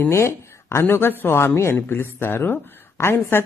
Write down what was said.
అనుగ స్వామి అని పిలుస్తారు. ఆయన.